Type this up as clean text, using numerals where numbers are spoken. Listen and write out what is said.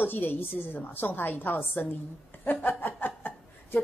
受记的仪式是什么？送他一套僧衣，就。